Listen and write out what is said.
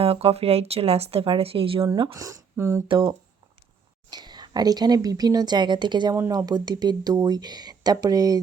Copyright চলে আসতে পারে সেই জন্য। তো আর এখানে বিভিন্ন জায়গা থেকে যেমন নবদ্বীপের দই, তারপরে।